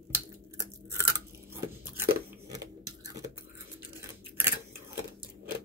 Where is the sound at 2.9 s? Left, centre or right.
Centre.